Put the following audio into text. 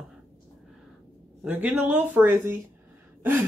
They're getting a little frizzy.